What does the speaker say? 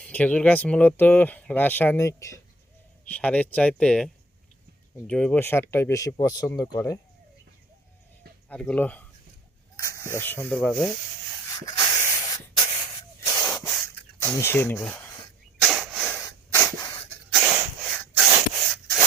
খেজুর গাছ মূলত রাসায়নিক সারের চাইতে জৈব সারটাই বেশি পছন্দ করে। সারগুলো সুন্দরভাবে মিশিয়ে নেব।